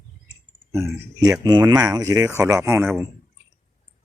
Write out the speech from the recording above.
เรียกหมูมันมามันก็สิได้เข้ารอบเฮานะครับผม